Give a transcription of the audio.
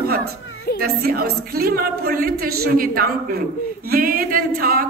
Hat, dass sie aus klimapolitischen Gedanken jeden Tag.